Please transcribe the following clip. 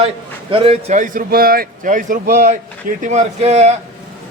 करे 40 रुपये, 40 रुपये, केटी मार्क.